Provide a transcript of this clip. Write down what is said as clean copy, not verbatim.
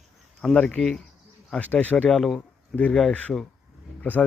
అందరికీ అష్టైశ్వర్యాలు, దీర్ఘాయుష్షు ప్రసాదించాలని.